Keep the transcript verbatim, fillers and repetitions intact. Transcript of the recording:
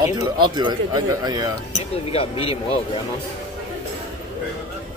I'll do it. I'll do it. I, I, yeah. I can't believe you got medium well, Grandma.